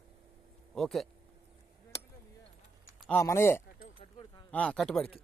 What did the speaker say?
Okay, మనయే కట్టుబడికి.